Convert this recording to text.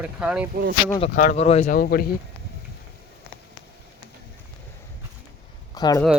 ખાણી પૂરું થયું તો ખાણ ભરવા જવું પડી. ખાણ તો.